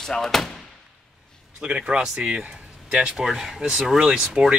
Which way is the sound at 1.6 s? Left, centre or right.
Centre.